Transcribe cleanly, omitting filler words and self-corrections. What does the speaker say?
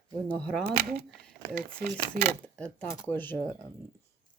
Винограду. Цей сет також.